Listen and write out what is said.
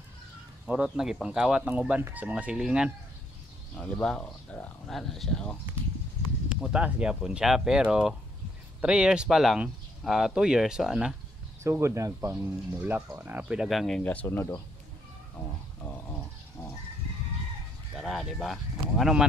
Hurot na gipangkawat ng uban sa mga silingan. Oh, di ba? Oh, tara, una na siya oh. Mutaas gyapon siya pero 3 years pa lang, 2 years so ana. Sugod na pangmulak oh. Na pwede daghang gasunod oh. Oh. Tara, di ba? Oh, ano man.